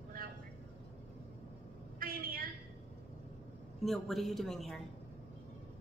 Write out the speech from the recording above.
Will that work? Hi, Ania. Neil, what are you doing here?